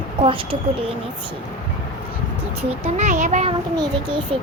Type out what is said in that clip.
কষ্ট করে এনেছি, কিছুই তো নাই, আবার আমাকে নিজেকেই।